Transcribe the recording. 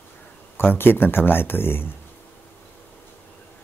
ความคิดมันทำลายตัวเอง